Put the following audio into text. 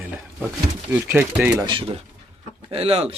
Bakın ürkek değil aşırı. Helal.